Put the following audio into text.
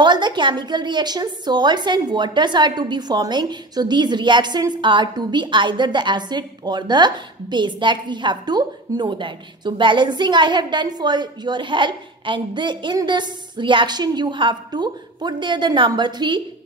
All the chemical reactions, salts and waters are to be forming. So these reactions are to be either the acid or the base, that we have to know that. So balancing I have done for your help, and in this reaction you have to put there the number 3.